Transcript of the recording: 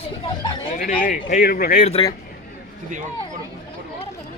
Ready ready, கை எடுக்க, கை எடுத்துருங்க. சித்தி வாங்க, போடு, போடு.